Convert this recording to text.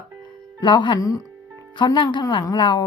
เราหันเขานั่งข้างหลังเรา